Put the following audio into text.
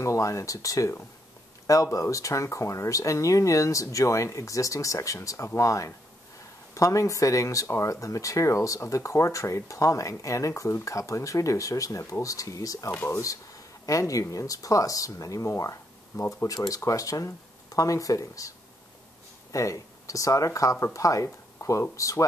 Line into two. Elbows turn corners, and unions join existing sections of line. Plumbing fittings are the materials of the core trade plumbing and include couplings, reducers, nipples, tees, elbows, and unions, plus many more. Multiple choice question, plumbing fittings. A. To solder copper pipe, quote, sweat.